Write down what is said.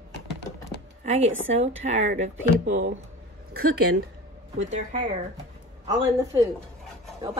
I get so tired of people cooking with their hair all in the food.